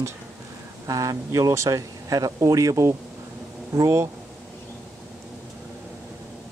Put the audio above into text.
You'll also have an audible roar.